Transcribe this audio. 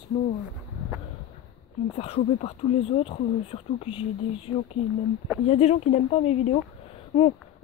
Sinon, je vais me faire choper par tous les autres, surtout que j'ai des gens qui n'aiment. Il y a des gens qui n'aiment pas mes vidéos. Bon.